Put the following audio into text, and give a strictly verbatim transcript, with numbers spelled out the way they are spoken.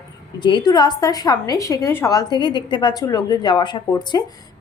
যেহেতু রাস্তার সামনে, সেখানে সকাল থেকেই দেখতে পাচ্ছ লোকজন যাওয়া আসা করছে।